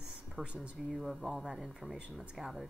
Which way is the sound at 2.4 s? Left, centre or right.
Centre.